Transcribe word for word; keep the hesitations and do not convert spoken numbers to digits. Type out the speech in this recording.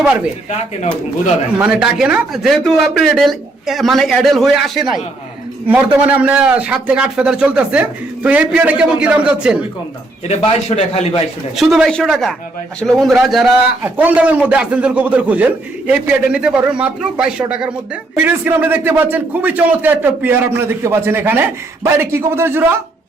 পারবে। ডাকে না ওরকম, বোঝা যায় না। মানে ডাকে না, যেহেতু আপনি এডেল মানে অ্যাডেল হয়ে আসে নাই, বর্তমানে আপনার সাত থেকে আট ফেদার চলতেছে। তো এই পেয়ারটা কেমন কি দাম যাচ্ছেন? খুবই কম দাম, এটা বাইশশো টাকা, খালি বাইশশো টাকা। শুধু বাইশশো টাকা। হ্যাঁ, বাইশশো। আসলে বন্ধুরা, যারা কম দামের মধ্যে আর্সেঞ্জেল কবুতর খুঁজেন, এই পেয়ারটা নিতে পারবেন মাত্র বাইশশো টাকার মধ্যে। ভিডিও স্ক্রিন আপনি দেখতে পাচ্ছেন খুবই চমৎকার একটা পেয়ার আপনারা দেখতে পাচ্ছেন এখানে। বাইরে কি কবুতর জোড়া?